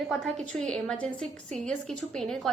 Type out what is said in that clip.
কথা, কিছু emergency serious কিছু পেনের কথা।